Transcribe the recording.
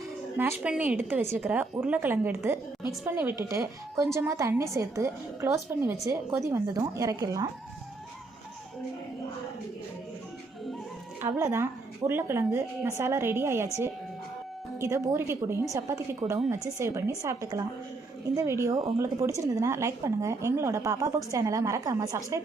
Mash பண்ணி எடுத்து வச்சுருக்கிற உருளைக்கிழங்கு எடுத்து மிக்ஸ் பண்ணி விட்டுட்டு கொஞ்சமாக தண்ணி சேர்த்து க்ளோஸ் பண்ணி வச்சு கொதி வந்ததும் இறக்கிடலாம். அவ்வளோதான், உருளைக்கிழங்கு மசாலா ரெடி ஆயாச்சு. இதை பூரிக்கு கூடயும் சப்பாத்திக்கு கூடவும் வச்சு சேவ் பண்ணி சாப்பிட்டுக்கலாம். இந்த வீடியோ உங்களுக்கு பிடிச்சிருந்ததுன்னா லைக் பண்ணுங்கள். எங்களோட பாப்பா புக்ஸ் சேனலை மறக்காமல் சப்ஸ்கிரைப்.